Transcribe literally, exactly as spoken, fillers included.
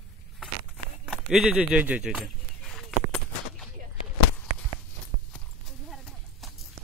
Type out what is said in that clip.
এই যে, যে, যে, যে, যে।